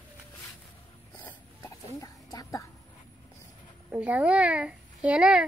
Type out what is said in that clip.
Chả chín rồi, chắp rồi. Đúng à, hiến à.